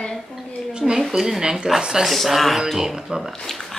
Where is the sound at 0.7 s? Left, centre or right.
Right.